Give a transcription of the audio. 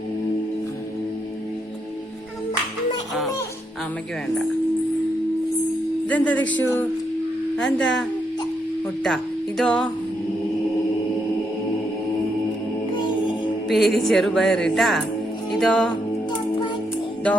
ആ, അമ്മയ്ക്ക് വേണ്ട. ഇതെന്താ ദക്ഷു? അതെന്താ? മുട്ട. ഇതോ? പേരി ചെറുപയർ കേട്ടാ. ഇതോ?